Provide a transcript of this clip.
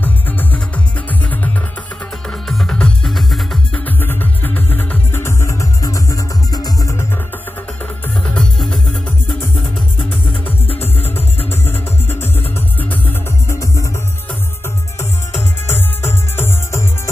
(no speech)